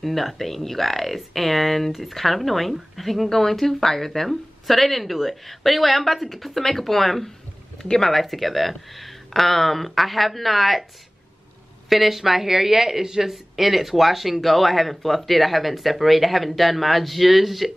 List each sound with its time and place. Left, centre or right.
0.0 s speech: centre
11.9 s speech: centre